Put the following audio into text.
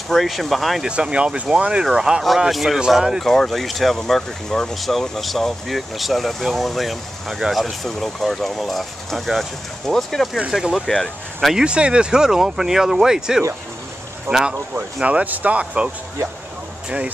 Inspiration behind it? Something you always wanted, or a hot rod? I just flew a lot of old cars. I used to have a Mercury convertible, sold it, and I saw a Buick, and I decided I'd build one of them. I got you. I just flew with old cars all my life. I got you. Well, let's get up here and take a look at it. Now, you say this hood will open the other way, too. Yeah. Mm-hmm. Now, both ways. Now that's stock, folks. Yeah. Yeah, he